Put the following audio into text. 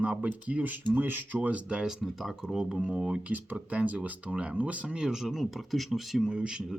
На батьків, ми щось десь не так робимо, якісь претензії виставляємо. Ну, ви самі вже, ну, практично всі мої учні.